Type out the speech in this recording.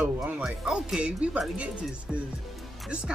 I'm like, okay, we about to get this, because this is